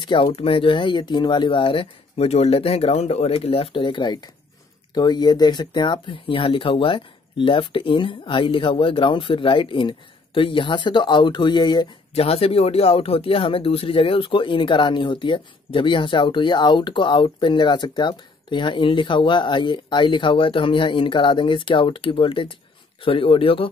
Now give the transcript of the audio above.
इसके आउट में जो है ये 3 वाली वायर है वो जोड़ लेते हैं, ग्राउंड और एक लेफ्ट और एक राइट। तो ये देख सकते हैं आप, यहाँ लिखा हुआ है लेफ्ट इन, आई लिखा हुआ है ग्राउंड, फिर राइट इन। तो यहाँ से तो आउट हुई है ये, जहाँ से भी ऑडियो आउट होती है हमें दूसरी जगह उसको इन करानी होती है। जब भी यहाँ से आउट हुई है, आउट को आउट पे नहीं लगा सकते आप। तो यहाँ इन लिखा हुआ है, आई लिखा हुआ है, तो हम यहाँ इन करा देंगे इसके आउट की voltage, sorry audio को।